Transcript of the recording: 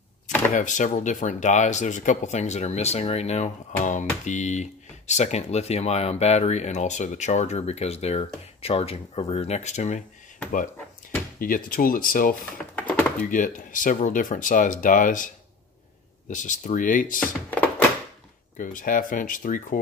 We have several different dies. There's a couple things that are missing right now. The second lithium ion battery and also the charger, because they're charging over here next to me. But you get the tool itself. You get several different size dies. This is 3/8, goes half inch, 3/4.